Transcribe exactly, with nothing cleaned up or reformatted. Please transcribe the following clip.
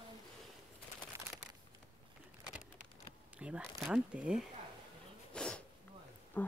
Hay bastante, ¿eh? Oh.